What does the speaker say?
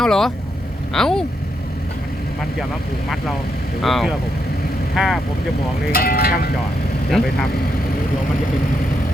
เอาเหรอ เอา มันจะมาผูกมัดเราเดี๋ยว อ้าว เชื่อผม ถ้าผมจะบอกเลยครับช่างจอดอย่าไปทำเดี๋ยวมันจะเป็น